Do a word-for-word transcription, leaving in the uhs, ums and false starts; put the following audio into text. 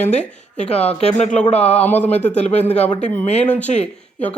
ఇక కేబినెట్లో కూడా ఆమోదం అయితే తెలిపింది కాబట్టి మే నుంచి ఈ యొక్క.